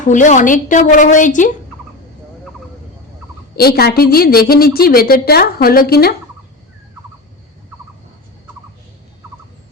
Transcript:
ফুলে অনেকটা বড় হয়েছে। এই কাঠি দিয়ে দেখে নিচ্ছি ভেতরটা হলো কিনা।